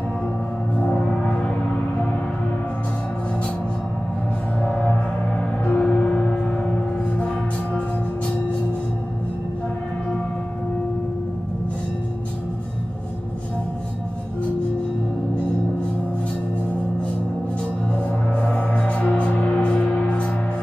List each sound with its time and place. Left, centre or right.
0.7 s gong: centre
4.6 s gong: centre
5.7 s music: centre
18.3 s music: centre